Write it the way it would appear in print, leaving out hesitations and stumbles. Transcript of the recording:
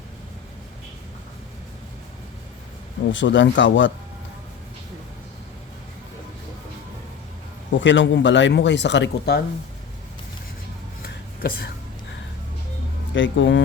Uso daan kawat. Okay lang kung balay mo kay sa karikutan. Kasi kay kung.